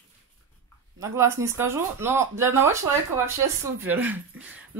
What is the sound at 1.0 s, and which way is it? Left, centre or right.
Speech, centre.